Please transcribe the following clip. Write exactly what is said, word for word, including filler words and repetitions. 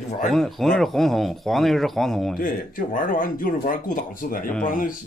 红红的是红铜，黄的是黄铜。对，这玩这玩意儿你就是玩够档次的，要不然那。